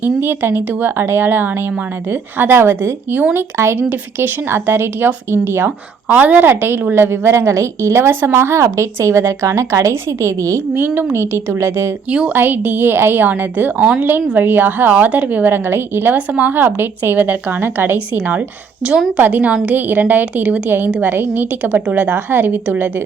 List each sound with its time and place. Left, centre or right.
0.0 s speech: right
6.5 s speech: right
10.8 s speech: right
12.3 s speech: right
13.7 s a woman's voice: centre
14.0 s speech: right
16.1 s a woman's voice: right
21.8 s a woman's voice: right
22.1 s speech: right